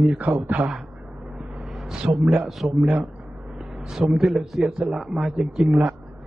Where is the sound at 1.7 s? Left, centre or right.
Centre.